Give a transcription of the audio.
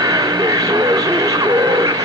This was called.